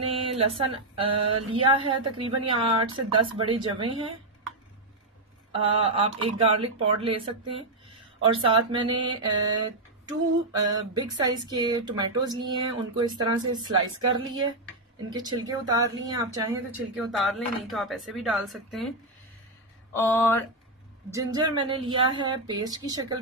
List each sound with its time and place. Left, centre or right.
0.0 s speech: centre
5.6 s speech: centre
8.2 s speech: centre
21.1 s speech: centre